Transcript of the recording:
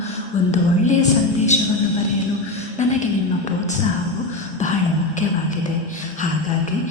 ಒಂದು ಒಳ್ಳೆಯ ಸಂದೇಶವನ್ನು ಬರೆಯಲು ನನಗೆ ನಿಮ್ಮ ಪ್ರೋತ್ಸಾಹವು ಬಹಳ ಮುಖ್ಯವಾಗಿದೆ. ಹಾಗಾಗಿ.